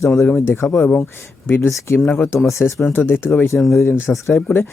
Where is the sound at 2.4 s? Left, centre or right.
Left.